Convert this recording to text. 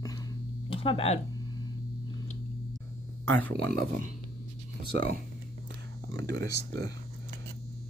It's not bad. I, for one, love them. So I'm gonna do this the.